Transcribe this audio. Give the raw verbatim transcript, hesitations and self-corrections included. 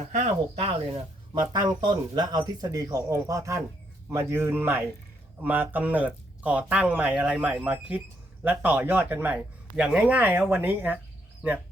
ห้าหกเก้าเลยนะมาตั้งต้นและเอาทฤษฎีขององค์พ่อท่านมายืนใหม่ มากำเนิดก่อตั้งใหม่อะไรใหม่มาคิดและต่อยอดกันใหม่ อย่างง่ายๆครับวันนี้ฮะเนี่ย